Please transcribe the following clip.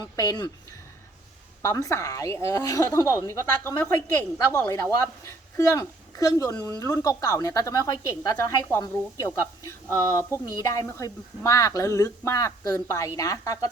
เป็น ปั๊มสาย เออ ต้องบอกแบบนี้ว่าต้าก็ไม่ค่อยเก่งต้าบอกเลยนะว่าเครื่องยนต์รุ่นเก่าๆเนี่ยต้าจะไม่ค่อยเก่งต้าจะให้ความรู้เกี่ยวกับ พวกนี้ได้ไม่ค่อยมากแล้วลึกมากเกินไปนะต้าก็